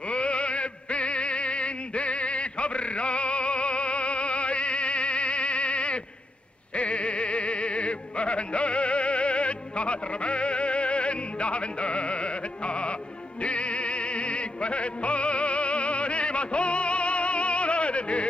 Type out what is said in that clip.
E vendetta avrai, se vendetta, tremenda vendetta di quest'anima sola ed.